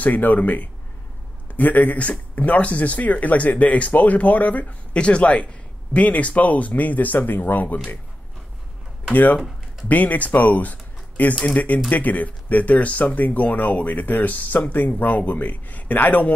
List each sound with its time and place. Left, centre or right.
0.0 s speech: left
4.9 s speech: left
9.1 s speech: left